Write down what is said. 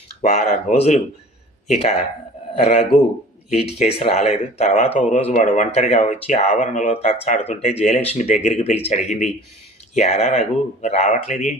వారం రోజులు ఇక రఘు వీటి కేసు రాలేదు. తర్వాత ఓ రోజు వాడు ఒంటరిగా వచ్చి ఆవరణలో తచ్చాడుతుంటే జయలక్ష్మి దగ్గరికి పిలిచి అడిగింది, యారా రఘు రావట్లేదు?